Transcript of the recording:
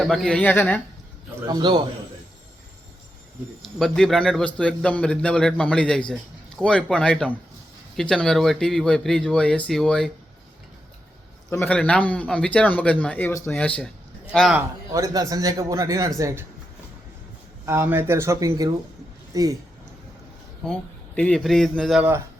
બાકી અહીંયા છે ને, આમ જુઓ, બધી બ્રાન્ડેડ વસ્તુ એકદમ રિઝનેબલ રેટમાં મળી જાય છે. કોઈ પણ આઈટમ, કિચનવેર હોય, ટીવી હોય, ફ્રીજ હોય, એસી હોય, તમે ખાલી નામ આમ વિચારો ને મગજમાં, એ વસ્તુ અહીંયા હશે. હા, ઓરિજિનલ સંજય કપૂરના ડિનર સેટ. આ અમે અત્યારે શોપિંગ કર્યું એ હું ટીવી, ફ્રીજ ને જવા.